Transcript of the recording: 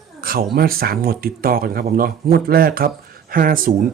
เข้ามา 3 งวดติดต่อกันครับผมเนาะ งวดแรกครับ 50